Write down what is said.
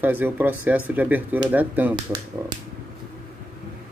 Fazer o processo de abertura da tampa, ó.